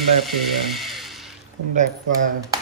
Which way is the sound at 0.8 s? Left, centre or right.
Centre.